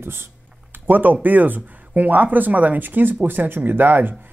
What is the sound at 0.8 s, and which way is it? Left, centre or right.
Speech, right.